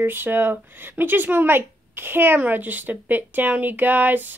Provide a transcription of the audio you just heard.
So let me just move my camera just a bit down, you guys.